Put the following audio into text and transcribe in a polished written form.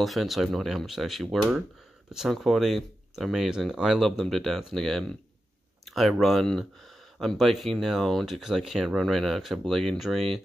Elephant, so I have no idea how much they actually were. But sound quality, they're amazing. I love them to death. And again, I run. I'm biking now because I can't run right now because I have a leg injury.